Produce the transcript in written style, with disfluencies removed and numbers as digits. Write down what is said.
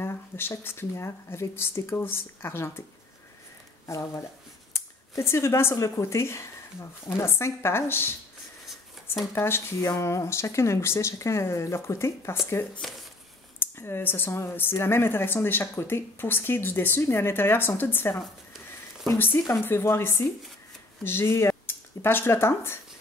De chaque petite lumière avec du Stickles argenté. Alors voilà. Petit ruban sur le côté. Alors, on a 5 pages. 5 pages qui ont chacune un gousset, chacun leur côté, parce que c'est la même interaction de chaque côté pour ce qui est du dessus, mais à l'intérieur, sont toutes différentes. Et aussi, comme vous pouvez voir ici, j'ai des pages flottantes.